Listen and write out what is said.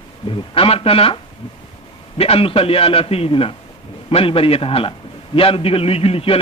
Amartana bi an nusalli ala sayyidina manil bariyata hala, yaanu digal nuy julli ci.